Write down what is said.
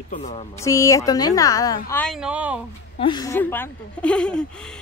Nada más. Sí, esto no es nada. Ay, no. Un espanto.